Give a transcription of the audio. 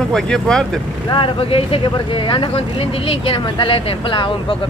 En cualquier parte. Claro, porque dice que porque andas con tilín tilín quieres montarle de templado un poco.